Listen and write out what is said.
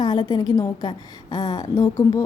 കാലത്ത് എനിക്ക് നോക്കുമ്പോൾ.